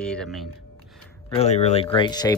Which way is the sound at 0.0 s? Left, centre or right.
Centre.